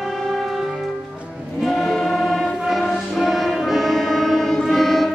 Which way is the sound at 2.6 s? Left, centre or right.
Centre.